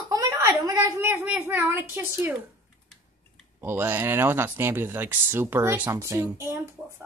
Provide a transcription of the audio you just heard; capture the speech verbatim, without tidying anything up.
Oh my god, oh my god, come here, come here, come here. I want to kiss you. Well, and I know it's not Stampy, it's like Super or something. To amplify.